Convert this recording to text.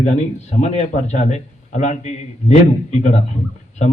కానీ సమన్వయపరచాలి. అలాంటి లేదు ఇక్కడ.